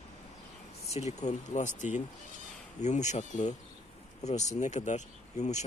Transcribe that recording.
Silikon lastiğin yumuşaklığı. Burası ne kadar yumuşak.